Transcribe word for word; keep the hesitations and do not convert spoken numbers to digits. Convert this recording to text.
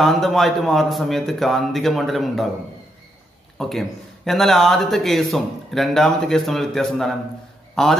കാന്തമായിട്ട് മാറുന്ന സമയത്ത് കാന്തിക മണ്ഡലം ഉണ്ടാകും. ഓക്കെ, എന്നാൽ ആദ്യത്തെ കേസും രണ്ടാമത്തെ കേസും തമ്മിൽ വ്യത്യാസം എന്താണ്? ആദ്യ